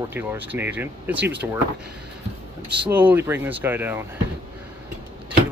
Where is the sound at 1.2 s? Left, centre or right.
Right.